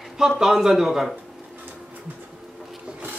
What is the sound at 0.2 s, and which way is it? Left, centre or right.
Speech, centre.